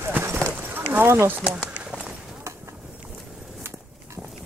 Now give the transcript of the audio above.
Awan Osman.